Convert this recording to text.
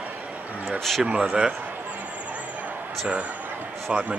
And you have Shimla there. It's 5 minutes.